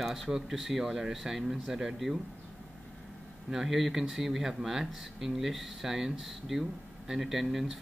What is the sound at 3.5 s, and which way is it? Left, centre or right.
Speech, centre.